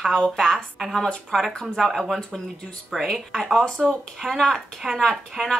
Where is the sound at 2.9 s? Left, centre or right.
Centre.